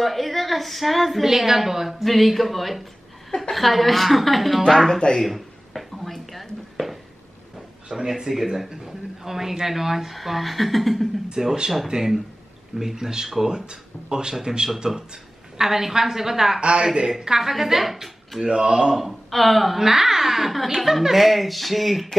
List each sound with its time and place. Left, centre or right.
0.0 s a woman's voice: centre
2.0 s a woman's voice: centre
4.6 s speech: centre
5.2 s a sound: centre
7.9 s speech: centre
11.2 s speech: centre
16.6 s speech: right
17.2 s speech: centre
18.4 s speech: right
18.9 s a woman's voice: centre